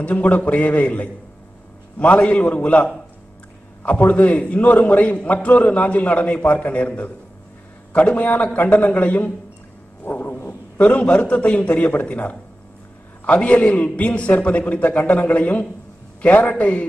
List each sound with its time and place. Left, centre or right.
0.0 s a man's voice: left
10.0 s a sound: left
10.8 s a man's voice: left